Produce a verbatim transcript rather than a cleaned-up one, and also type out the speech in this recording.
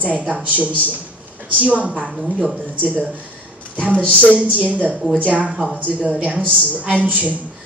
再到休闲，希望把农友的这个他们身兼的国家哈这个粮食安全。